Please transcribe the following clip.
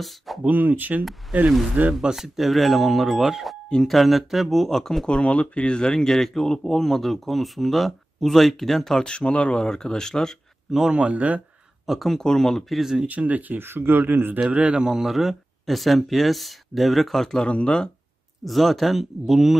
Bunun için elimizde basit devre elemanları var. İnternette bu akım korumalı prizlerin gerekli olup olmadığı konusunda uzayıp giden tartışmalar var arkadaşlar. Normalde akım korumalı prizin içindeki şu gördüğünüz devre elemanları SMPS devre kartlarında zaten bulunuyor.